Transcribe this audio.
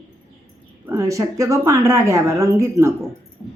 शक्यतो पांढरा घ्यावा, रंगीत नको.